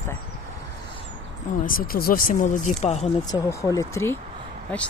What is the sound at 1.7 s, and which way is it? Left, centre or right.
Speech, left.